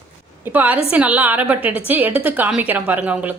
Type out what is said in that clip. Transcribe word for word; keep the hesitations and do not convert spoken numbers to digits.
இப்போ அரிசி நல்லா அரைப்பட்டுடுச்சு. எடுத்து காமிக்கிறேன் பாருங்கள் உங்களுக்கு.